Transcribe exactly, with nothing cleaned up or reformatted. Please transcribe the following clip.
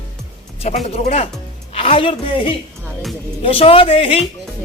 చెప్పండి ఇద్దరు కూడా. ఆయుర్దేహి యశోదేహి.